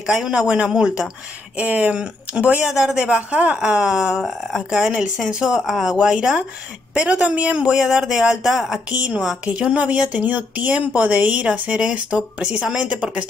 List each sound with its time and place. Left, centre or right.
0.0 s a man's voice: centre
0.3 s speech: centre
4.2 s speech: centre
8.9 s speech: right